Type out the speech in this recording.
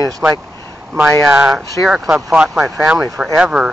It's like my Sierra Club fought my family forever.